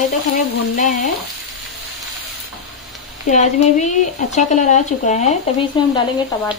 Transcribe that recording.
तक हमें भूनना है। प्याज में भी अच्छा कलर आ चुका है, तभी इसमें हम डालेंगे टमाटर।